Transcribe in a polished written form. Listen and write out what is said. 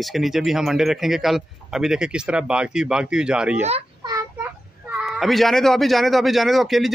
इसके नीचे भी हम अंडे रखेंगे कल। अभी देखें किस तरह भागती हुई भागती हुई जा रही है। अभी जाने दो, अभी जाने दो, अभी जाने दो, अकेली।